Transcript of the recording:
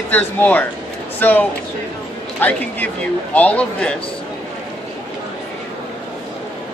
There's more. So I can give you all of this.